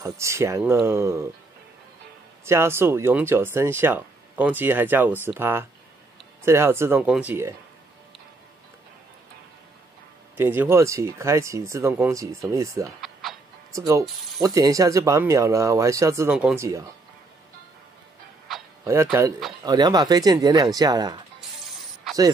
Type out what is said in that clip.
好强哦！加速永久生效，攻击还加50%，这里还有自动攻击耶。点击获取，开启自动攻击，什么意思啊？这个我点一下就把它秒了，我还需要自动攻击啊？我要点哦，两把飞剑点两下啦，所以。